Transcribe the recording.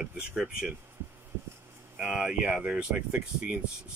Description. Yeah, there's like 16